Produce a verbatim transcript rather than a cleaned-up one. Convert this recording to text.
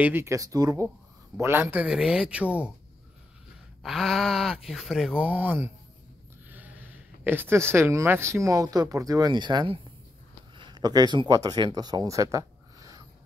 Lady, que es turbo. Volante derecho. Ah, qué fregón. Este es el máximo auto deportivo de Nissan. Lo que es un cuatrocientos o un Z.